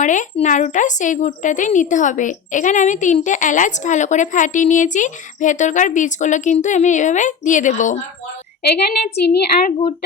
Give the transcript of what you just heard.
নাড়ুটা সেই গুড়টাতেই নিতে হবে। এখানে আমি 3টে এলাচ ভালো করে ফাটিয়ে নিয়েছি, ভেতরকার বীজগুলো কিন্তু আমি এভাবে দিয়ে দেব। এখানে চিনি আর গুড়টা।